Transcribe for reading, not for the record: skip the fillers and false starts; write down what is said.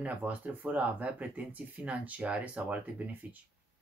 Dumneavoastră fără a avea pretenții financiare sau alte beneficii.